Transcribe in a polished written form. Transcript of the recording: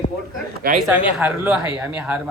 गाईस, आम्ही हारलो आहे, आम्ही हार.